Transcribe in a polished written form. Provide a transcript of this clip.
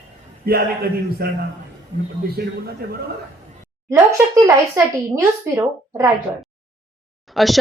ती आम्ही कधी विसरणार नाही. मी प्रदेश बोलला ते बरोबर आहे. लोकशक्ती लाईव्हसाठी न्यूज ब्युरो, रायगड. अशा.